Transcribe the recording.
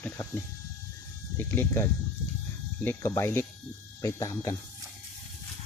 นะครับนี่ เล็กๆก็ เล็กกับใบเล็กไปตามกัน